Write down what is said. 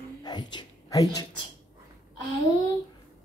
H. H. A.